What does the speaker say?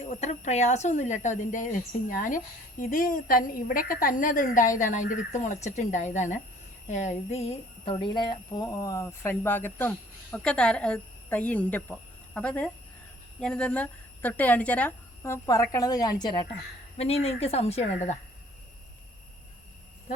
അത്ര പ്രയാസമൊന്നുമില്ല കേട്ടോ ഇതിന്റെ. ഞാൻ ഇത് തന്നെ ഇവിടെയൊക്കെ തന്നെ അത് ഉണ്ടായതാണ്, അതിന്റെ വിത്ത് മുളച്ചിട്ടുണ്ടായതാണ്. ഇത് ഈ തൊടിയിലെ ഫ്രണ്ട് ഭാഗത്തും ഒക്കെ തൈ ഉണ്ട് ഇപ്പോൾ. അപ്പോൾ അത് ഞാനിതൊന്ന് തൊട്ട് കാണിച്ചു തരാം, പറക്കണത് കാണിച്ചു തരാം കേട്ടോ. അപ്പം ഇനി നിങ്ങൾക്ക് സംശയം വേണ്ടതാ.